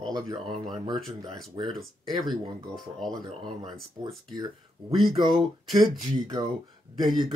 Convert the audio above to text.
All of your online merchandise. Where does everyone go for all of their online sports gear? We go to Jigo. There you go.